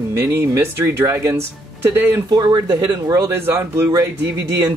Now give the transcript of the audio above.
Mini Mystery Dragons. Today and forward, The Hidden World is on Blu-ray, DVD, and